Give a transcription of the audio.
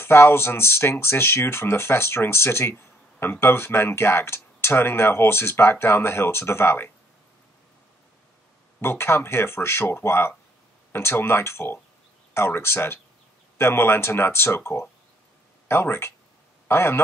Thousand stinks issued from the festering city, and both men gagged, turning their horses back down the hill to the valley. "We'll camp here for a short while, until nightfall," Elric said. "Then we'll enter Nad Sokor." "Elric, I am